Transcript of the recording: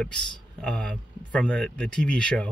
From the TV show.